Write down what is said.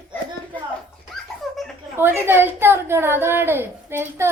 ഓന് നിലത്തിറങ്ങണം, അതാണ് നിലത്ത്.